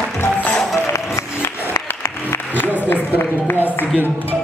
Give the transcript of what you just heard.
Жесткость против пластики.